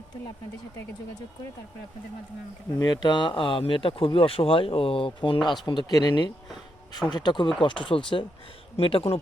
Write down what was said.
হলে আপনাদের সাথে আগে যোগাযোগ করে তারপরে আপনাদের মাধ্যমে আমাকে। মেয়েটা খুবই অসহায়, ও ফোন আজ পর্যন্ত কেনেনি, সংসারটা খুবই কষ্ট চলছে। মেয়েটা কোনো